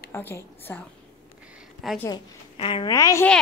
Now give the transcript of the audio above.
Okay, so. Okay, I'm right here.